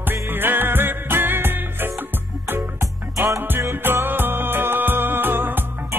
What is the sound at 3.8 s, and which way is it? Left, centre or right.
Music, right.